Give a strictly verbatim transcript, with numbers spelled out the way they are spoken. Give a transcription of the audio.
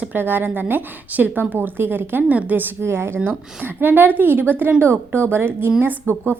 പ്രകാരം തന്നെ ശില്പം പൂർത്തീകരിക്കാൻ നിർദ്ദേശിക്കുകയായിരുന്നു. രണ്ടായിരത്തി ഇരുപത്തിരണ്ട് ഒക്ടോബറിൽ Guinness book of.